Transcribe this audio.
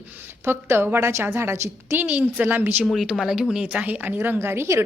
फक्त वडाच्या झाडाची 3 इंच लांबीची मुळी तुम्हाला घेऊन यायचं आहे आणि रंगारी हिरड.